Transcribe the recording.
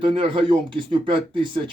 Енергойомкістю 5000.